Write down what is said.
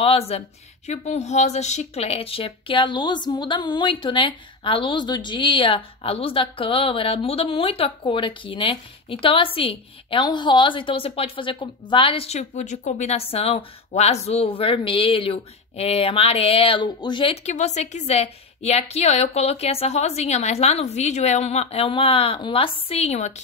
Rosa, tipo um rosa chiclete, é porque a luz muda muito, né? A luz do dia, a luz da câmera, muda muito a cor aqui, né? Então, assim, é um rosa, então você pode fazer com vários tipos de combinação, o azul, o vermelho, amarelo, o jeito que você quiser. E aqui, ó, eu coloquei essa rosinha, mas lá no vídeo é um lacinho aqui.